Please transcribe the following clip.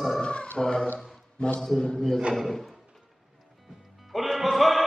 By Master Miyazato.